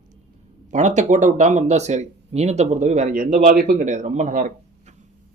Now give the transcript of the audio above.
பணத்தை கோட்டை விட்டாமல் இருந்தால் சரி. மீனத்தை பொறுத்தவரைக்கும் வேறு எந்த பாதிப்பும் கிடையாது, ரொம்ப நல்லாயிருக்கும்.